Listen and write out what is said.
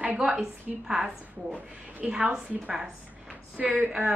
I got a slippers for a house slippers. So